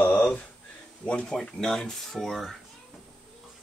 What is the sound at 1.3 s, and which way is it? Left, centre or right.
Speech, centre.